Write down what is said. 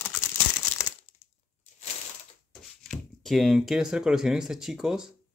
Quien quiere ser coleccionista, chicos,